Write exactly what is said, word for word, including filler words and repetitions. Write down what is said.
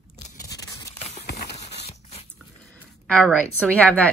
All right, so we have that.